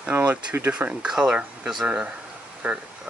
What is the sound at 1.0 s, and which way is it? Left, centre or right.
Speech, centre.